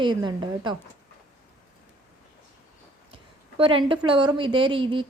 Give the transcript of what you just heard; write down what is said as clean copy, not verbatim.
ചെയ്യുന്നുണ്ട് കേട്ടോ. അപ്പോൾ രണ്ട് ഫ്ലവറും ഇതേ രീതിയിൽ.